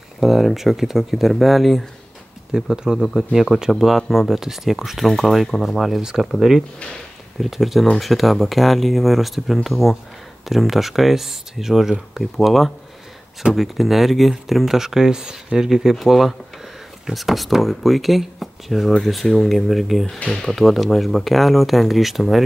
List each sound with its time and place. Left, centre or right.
0.2 s speech: centre
2.5 s speech: centre
20.2 s speech: centre
20.4 s speech: centre